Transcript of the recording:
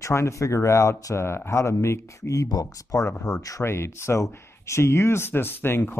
Trying to figure out how to make ebooks part of her trade. So she used this thing called